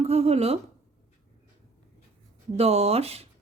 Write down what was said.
হলো 10।